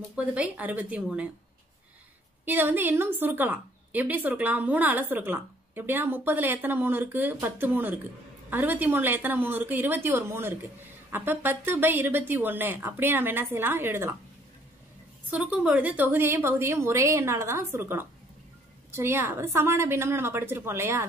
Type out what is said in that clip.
30/63. இதை வந்து இன்னும் சுருக்கலாம். எப்படி சுருக்கலாம்? 3ஆல சுருக்கலாம். எப்படின்னா 30ல எத்தனை 3 இருக்கு? 10 3 இருக்கு. 63ல எத்தனை 3 இருக்கு? 21 3 இருக்கு. அப்ப 10/21 அப்படியே நம்ம என்ன செய்யலாம்? எழுதலாம். சுருக்கும் பொழுது தொகுதியையும் பகுதியையும் ஒரே எண்ணால தான் சுருக்கணும். சரியா? சமான பின்னம்னு நம்ம படிச்சிருப்போம் இல்லையா?